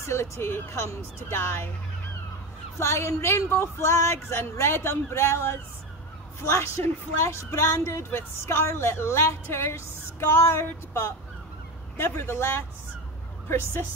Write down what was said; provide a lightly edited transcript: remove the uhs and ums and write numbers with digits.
Facility comes to die. Flying rainbow flags and red umbrellas, flesh and flesh branded with scarlet letters, scarred but nevertheless persistent.